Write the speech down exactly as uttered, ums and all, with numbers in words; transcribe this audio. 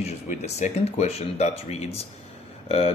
With the second question that reads, uh,